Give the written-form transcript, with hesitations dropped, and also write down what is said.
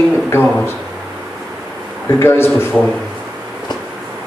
God who goes before you.